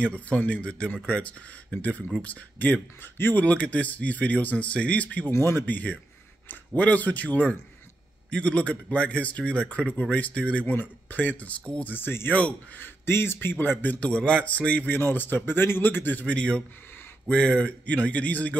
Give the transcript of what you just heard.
Of the funding the Democrats and different groups give. You would look at these videos and say, these people want to be here. What else would you learn? You could look at Black history, like critical race theory. They want to plant in schools and say, yo, these people have been through a lot, slavery and all this stuff. But then you look at this video where, you know, you could easily go.